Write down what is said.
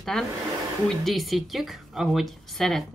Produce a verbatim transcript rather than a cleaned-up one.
Aztán úgy díszítjük, ahogy szeretnénk.